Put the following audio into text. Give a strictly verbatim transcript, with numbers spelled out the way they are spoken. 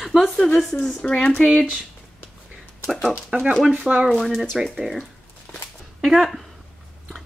Most of this is Rampage, but oh, I've got one flower one and it's right there. I got